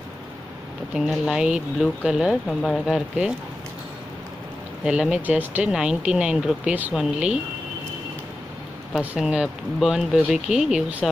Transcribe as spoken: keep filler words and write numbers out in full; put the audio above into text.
பார்த்திங்கன்னா light blue colour ரொம்ப அழகாக இருக்குது. எல்லாமே just ninety nine rupees only. பசங்க பார்ன் பேபிக்கு யூஸ்.